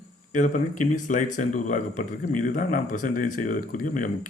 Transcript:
இதில் பாருங்கள், கிமி ஸ்லைட்ஸ் என்று உருவாக்கப்பட்டிருக்கு. இதுதான் நாம் ப்ரெசன்டேஷன் செய்வதற்குரிய மிக முக்கிய.